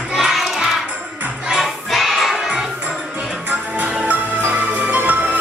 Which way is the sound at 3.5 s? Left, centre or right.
Right.